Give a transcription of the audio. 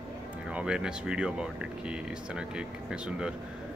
Awareness video about it कि इस तरह के कितने सुंदर।